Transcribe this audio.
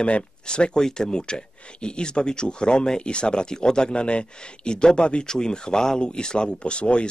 Sve koji te muče, i izbavit ću hrome i sabrati odagnane i dobavit ću im hvalu i slavu po svoj.